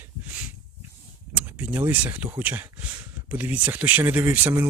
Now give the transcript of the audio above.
Піднялися, хто хоче, подивіться, хто ще не дивився минулий.